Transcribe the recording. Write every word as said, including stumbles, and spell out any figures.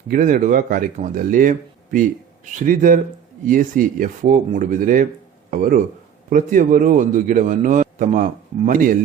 ಗಿಡ ನೆಡುವ ಕಾರ್ಯಕ್ರಮದಲ್ಲಿ ಪಿ ಶ್ರೀಧರ್, ಎಸಿಎಫ್ಒ ಮೂಡುಬಿದಿರೆ ಅವರು ಪ್ರತಿಯೊಬ್ಬರೂ ಒಂದು ಗಿಡವನ್ನು ತಮ್ಮ ಮನೆಯಲ್ಲಿ.